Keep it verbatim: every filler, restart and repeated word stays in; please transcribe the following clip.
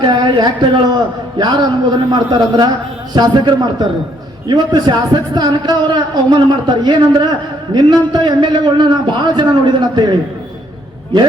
ಆಕ್ಟ್ಗಳು ಯಾರು ಅನುಮೋದನೆ ಮಾಡ್ತಾರಂದ್ರ ಶಾಸಕರು ಮಾಡ್ತಾರೆ. ಇವತ್ತು ಶಾಸಕ ಸ್ಥಾನಕ್ಕೆ ಅವರ ಅವಮಾನ ಮಾಡ್ತಾರೆ. ಏನಂದ್ರ, ನಿನ್ನಂತ ಎಮ್ ಎಲ್ ಎಗಳನ್ನ ನಾ ಬಹಳ ಜನ ನೋಡಿದೇನೆ ಅಂತ ಹೇಳಿ.